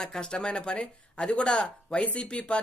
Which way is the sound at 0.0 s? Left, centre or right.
Centre.